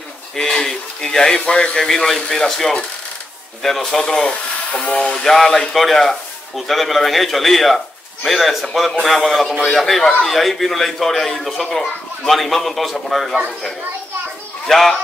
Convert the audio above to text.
Y de ahí fue que vino la inspiración de nosotros, como ya la historia ustedes me la habían hecho, Elías, mira, se puede poner agua de la toma de allá arriba, y ahí vino la historia y nosotros nos animamos entonces a poner el agua a ustedes. Ya.